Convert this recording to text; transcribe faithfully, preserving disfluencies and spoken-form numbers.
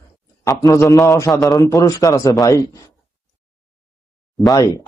আপনার জন্য অসাধারণ পুরস্কার আছে ভাই। ভাই।